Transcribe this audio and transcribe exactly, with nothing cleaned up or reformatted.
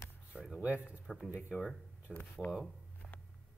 Sorry, the lift is perpendicular to the flow.